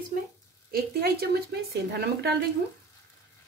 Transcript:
इसमें 1/3 चम्मच में सेंधा नमक डाल रही हूँ।